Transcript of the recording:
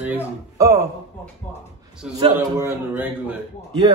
Crazy. Oh. This is what I wear on the regular. Yeah.